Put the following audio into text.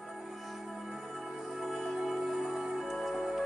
(no speech)